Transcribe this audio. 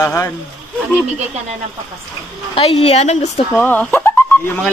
Mamimigay ka na ng papasko. Ay, yan ang gusto ko. Yung mga